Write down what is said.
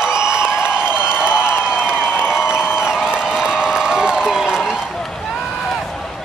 Touchdown.